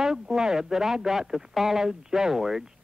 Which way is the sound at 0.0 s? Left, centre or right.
Centre.